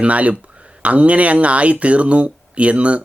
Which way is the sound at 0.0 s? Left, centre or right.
Right.